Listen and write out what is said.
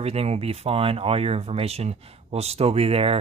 Everything will be fine. All your information will still be there.